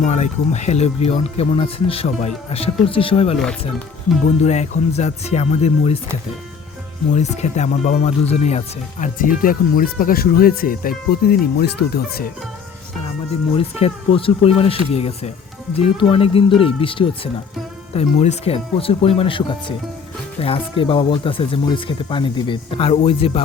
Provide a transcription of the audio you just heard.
আলাইকুম, hello everyone, কেমন আছেন সবাই? আশা করছি সবাই ভালো আছেন। বন্ধুরা, এখন যাচ্ছি আমাদের মরিচ খেতে। মরিচ খেতে আমার বাবা মা দুজনেই আছে। আর যেহেতু এখন মরিচ পাকা শুরু হয়েছে, তাই প্রতিদিনই মরিচ তুলতে হচ্ছে। আর আমাদের মরিচ ক্ষেত প্রচুর পরিমাণে শুকিয়ে গেছে। যেহেতু অনেক দিন ধরেই বৃষ্টি হচ্ছে না, তাই মরিচ ক্ষেত প্রচুর পরিমাণে শুকাচ্ছে। তাই আজকে বাবা বলতেছে যে মরিচ খেতে পানি দিবে। আর ওই যে।